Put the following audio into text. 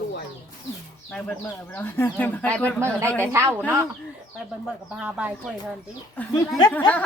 ไปเบิดเมื่อไปเนาะ ไปเบิดมือได้แต่เท่าเนาะ ไปเบิ่งเบิ่งกับพาใบคุยเท่านั้นติ